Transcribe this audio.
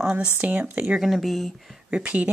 On the stamp that you're going to be repeating.